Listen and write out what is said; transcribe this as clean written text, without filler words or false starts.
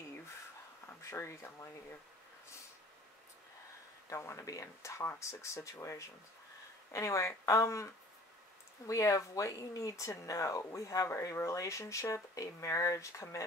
I'm sure you can leave. Don't want to be in toxic situations. Anyway, we have what you need to know. We have a relationship, a marriage commitment.